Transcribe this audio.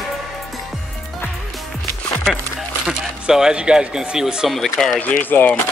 So as you guys can see with some of the cars, there's